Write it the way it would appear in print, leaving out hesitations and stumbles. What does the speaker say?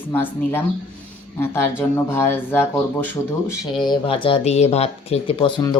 মাছ নিলাম, তার জন্য ভাজা করব শুধু। সে ভাজা দিয়ে ভাত খেতে পছন্দ।